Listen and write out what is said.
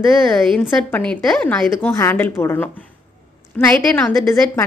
Insert பண்ணிவிட்டு நான் இதுக்கும் ஹேண்டில் போடணும். நைட்டே நான் வந்து டிசைட்.